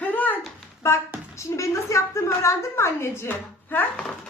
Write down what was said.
Eren bak şimdi benim nasıl yaptığımı öğrendin mi anneciğim? He?